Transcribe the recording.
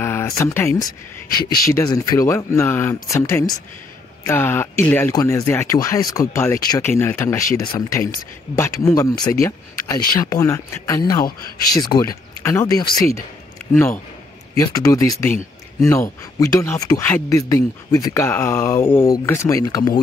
Sometimes she doesn't feel well, na sometimes ile alikuwa anaelezea akiwa high school pale, kichwa yake inaletanga shida sometimes, but Mungu amemsaidia, alishapona and now she's good. And now they have said, no, you have to do this thing. No, we don't have to hide this thing with Grace Mwai na Kamuhunjia.